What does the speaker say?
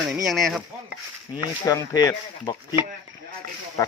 นี่มีหยังแน่ครับ มีเครื่องเทศบักพริก ตะ